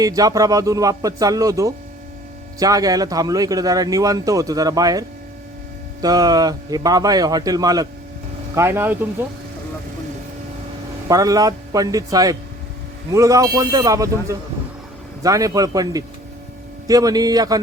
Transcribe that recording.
जाफराबादून वापस चाललो होतो, चहा घ्यायला थांबलो इकडे, जरा निवांत होतो जरा बाहेर. तर हे बाबा आहे हॉटेल मालक. काय नाव आहे तुमचं? प्रल्हाद पंडित साहेब. मूळ गाव कोणतं आहे बाबा तुमचं? जानेफळ पंडित. ते म्हणे एखाद.